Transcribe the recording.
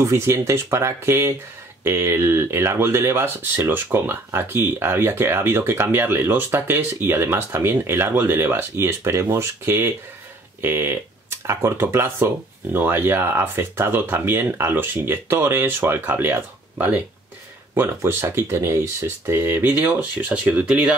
Suficientes para que el árbol de levas se los coma. Aquí ha habido que cambiarle los taques y además también el árbol de levas, y esperemos que a corto plazo no haya afectado también a los inyectores o al cableado, ¿vale? Bueno, pues aquí tenéis este vídeo, si os ha sido de utilidad.